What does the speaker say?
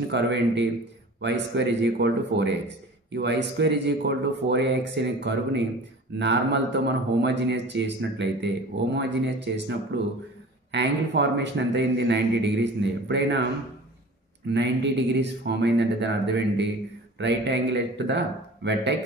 Curve ఏంటి? Y square is equal to 4ax. ఈ y square is equal to 4ax అనే కర్వ్ని నార్మల్తో మనం homogeneous చేసినట్లయితే, హోమోజినియస్ చేసినప్పుడు యాంగిల్ ఫార్మేషన్ ఎంత అయింది? 90 డిగ్రీస్ ఉంది. ఎప్పుడైనా 90 డిగ్రీస్ ఫామ్ అయిందంటే దాని అర్థం ఏంటి? Right angle at the vertex.